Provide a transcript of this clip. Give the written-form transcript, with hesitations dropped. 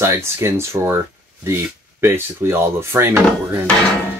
Side skins for the basically all the framing that we're going to do.